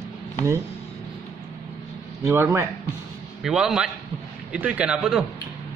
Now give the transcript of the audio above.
Ni mi Walmart. Mi Walmart? Itu ikan apa tu?